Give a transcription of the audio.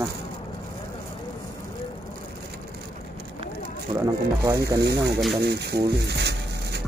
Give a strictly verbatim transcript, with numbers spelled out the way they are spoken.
Wala nang kumakain kanina, magandang huli.